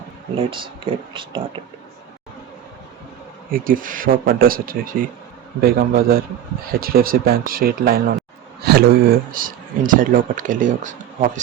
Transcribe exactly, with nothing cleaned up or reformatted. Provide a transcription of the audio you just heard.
Let's get started. ఈ gift shop address వచ్చేసి Begum Bazar, HDFC bank street లైన్లో. Hello viewers, inside లోపలికి వెళ్ళి ఆఫీస్.